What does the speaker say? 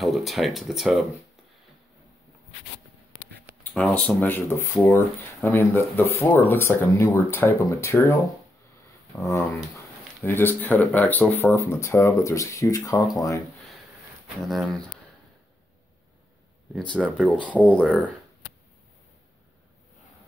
Held it tight to the tub. I also measured the floor. I mean, the floor looks like a newer type of material. They just cut it back so far from the tub that there's a huge caulk line. And then you can see that big old hole there.